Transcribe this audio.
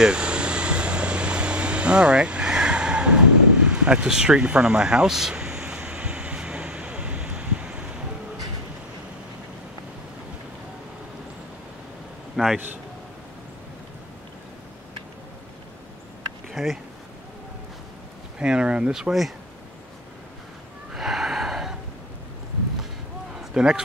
All right. That's the street in front of my house. Nice. Okay. Let's pan around this way. The next